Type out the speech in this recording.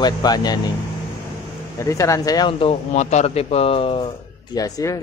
Wet bannya nih. Jadi saran saya untuk motor tipe diesel.